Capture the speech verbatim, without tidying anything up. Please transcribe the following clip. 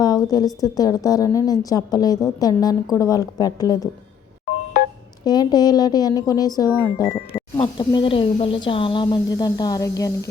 బాగా తెలిస్తే తిడతారని నేను చెప్పలేదు, తినడానికి కూడా వాళ్ళకి పెట్టలేదు. ఏంటి ఇలాంటివన్నీ కొనేసావు అంటారు. మొత్తం మీద రేగుపళ్ళు చాలా మంచిదంట ఆరోగ్యానికి.